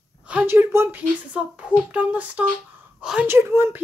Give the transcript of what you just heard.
101 pieces of poop down the stall. 101.